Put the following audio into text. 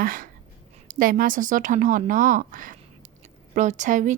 ได้มาสดๆ ฮ้อนๆ เนาะ โปรดใช้วิ